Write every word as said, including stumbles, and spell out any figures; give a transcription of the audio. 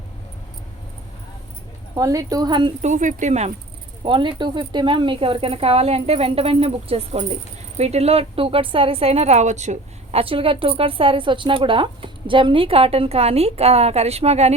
Only two hun two fifty ma'am, only two fifty ma'am. మీకు ఎవరికైనా కావాలి అంటే వెంట వెంటనే బుక్ చేసుకోండి. వీటిల్లో టూ కట్ శారీస్ అయినా రావచ్చు. యాక్చువల్గా టూ కట్ శారీస్ వచ్చినా కూడా జెమినీ కాటన్ కానీ కా- కరిష్మా కానీ.